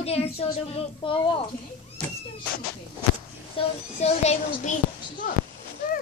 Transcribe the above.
There so they won't fall off. So they will be strong.